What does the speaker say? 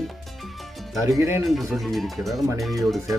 தருகிறேன் என்று சொல்லியிருக்கிறார். மனைவியோடு.